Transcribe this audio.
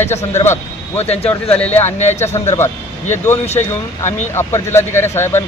संदर्भात व त्यांच्यावरती झालेल्या अन्यायाच्या संदर्भात हे दोन विषय घेऊन आम्ही अप्पर जिल्हाधिकारी साहेबांकडे.